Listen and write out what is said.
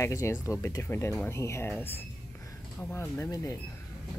Packaging is a little bit different than one he has. Oh wow, limited.